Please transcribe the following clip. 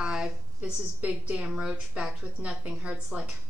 This is Big Damn Roach backed with Nothing Hurts Like.